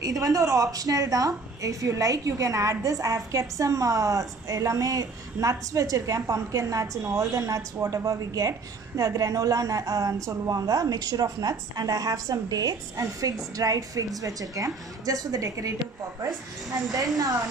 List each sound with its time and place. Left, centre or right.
0.0 s a woman's voice: right
17.2 s a woman's voice: right